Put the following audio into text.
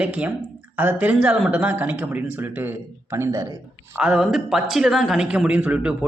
இலக்கியம் அதை தெரிஞ்சால் மட்டும்தான் கணிக்க முடியும்னு சொல்லிட்டு பண்ணியிருந்தார். அதை வந்து பச்சையில் தான் கணிக்க முடியும்னு சொல்லிட்டு.